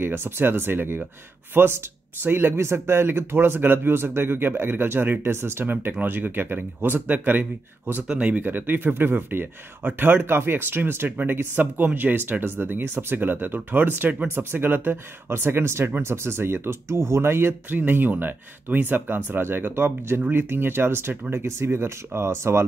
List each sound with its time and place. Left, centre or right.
0.0 s speech: right
8.1 s speech: right